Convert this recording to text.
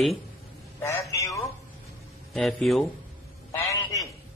F U F U N D.